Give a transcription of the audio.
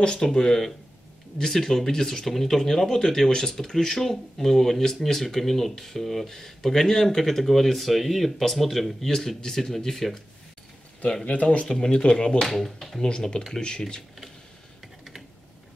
Чтобы действительно убедиться, что монитор не работает, я его сейчас подключу, мы его несколько минут погоняем, как это говорится, и посмотрим, есть ли действительно дефект. Так, для того, чтобы монитор работал, нужно подключить.